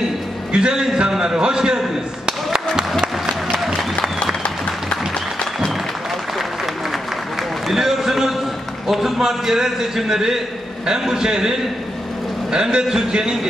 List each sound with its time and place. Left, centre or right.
0.5 s a man's voice: right
2.2 s a sound: centre
3.6 s applause: centre
7.6 s a sound: centre
8.8 s a man's voice: centre
12.5 s a man's voice: centre